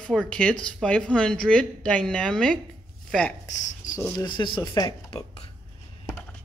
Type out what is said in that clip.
For kids, 500 dynamic facts. So this is a fact book.